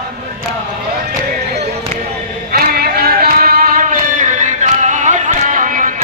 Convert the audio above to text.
गमज़दा।